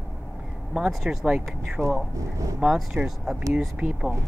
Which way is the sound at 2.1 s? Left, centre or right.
Right.